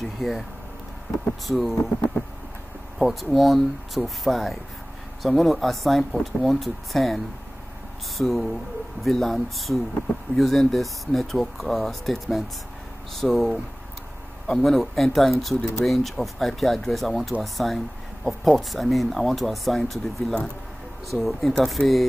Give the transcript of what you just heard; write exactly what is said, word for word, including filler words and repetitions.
Here to port one to five. So I'm going to assign port one to ten to V LAN two using this network uh, statement. So I'm going to enter into the range of I P address I want to assign, of ports I mean I want to assign to the V LAN. So interface.